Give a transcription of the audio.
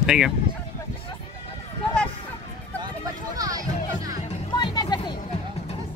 Igen. Majd megbeszéljük.